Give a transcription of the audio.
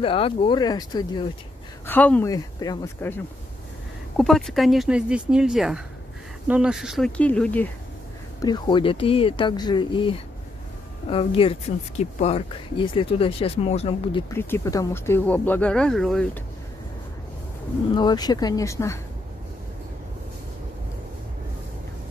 Да, горы, а что делать? Холмы, прямо скажем. Купаться, конечно, здесь нельзя, но на шашлыки люди приходят. И также и в Герценский парк, если туда сейчас можно будет прийти, потому что его облагораживают. Но вообще, конечно,